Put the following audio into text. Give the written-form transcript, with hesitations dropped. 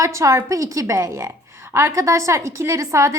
Çarpı 2B'ye. Arkadaşlar ikileri sade.